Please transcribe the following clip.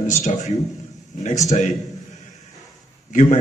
Midst of you. Next, I give my